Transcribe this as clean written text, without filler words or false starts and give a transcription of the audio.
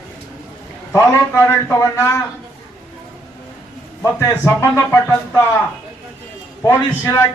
ತಾಲೂಕು ಆಡಳಿತವನ್ನ ಮತ್ತೆ ಸಂಬಂಧಪಟ್ಟಂತ ಪೊಲೀಸ್ ಇಲಾಖೆ.